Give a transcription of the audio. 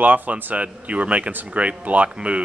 McLaughlin said you were making some great block moves.